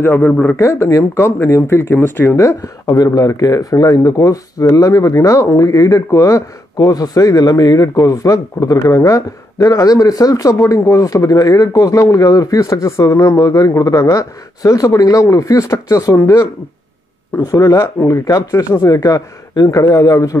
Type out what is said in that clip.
Available இருக்குது. தென் M Com, தென் MPhil chemistry வந்து அவைலபிளாக இருக்குது. சரிங்களா? இந்த கோர்ஸ் எல்லாமே பார்த்தீங்கன்னா உங்களுக்கு எய்டட் கோர்சஸ், இது எல்லாமே எய்டட் கோர்சஸ்லாம் கொடுத்துருக்குறாங்க. தென் அதே மாதிரி செல்ஃப் சப்போர்ட்டிங் கோர்சஸில் பார்த்தீங்கன்னா எய்டட் கோர்ஸில் உங்களுக்கு அது ஒரு ஃபீஸ் ஸ்ட்ரக்சர்ஸ் வந்து முதல் வரைக்கும் கொடுத்துட்டாங்க. செல்ஃப் சப்போர்ட்டிங்கில் உங்களுக்கு ஃபீஸ் ஸ்ட்ரக்சர்ஸ் வந்து சொல்லலை, உங்களுக்கு கேப்சேஷன்ஸ் இருக்கா எதுவும் கிடையாது அப்படின்னு.